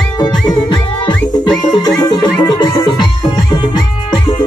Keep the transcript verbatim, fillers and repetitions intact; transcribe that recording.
(no speech)